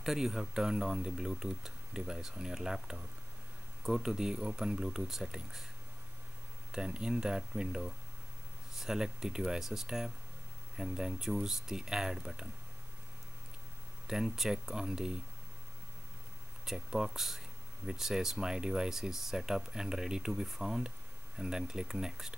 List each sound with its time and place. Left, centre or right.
0.0 s speech: centre
6.7 s speech: centre
14.0 s speech: centre
16.6 s speech: centre